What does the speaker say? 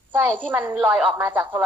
ใช่ที่มันลอยออกมาจากโทร